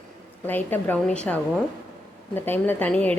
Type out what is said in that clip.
லைட்டாக ப்ரௌனிஷ் ஆகும். இந்த டைமில் தனியாக.